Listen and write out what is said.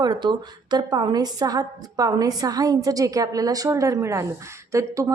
पडतो, तर 5.75 इंच जे काही आपल्याला शोल्डर मिळालं तर तुम्हाला.